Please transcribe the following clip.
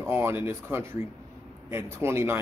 On in this country in 2019.